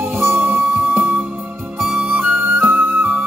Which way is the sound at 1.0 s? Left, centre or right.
Right.